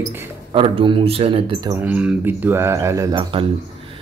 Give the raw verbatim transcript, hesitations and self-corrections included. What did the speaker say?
أرجو مساندتهم بالدعاء على الأقل.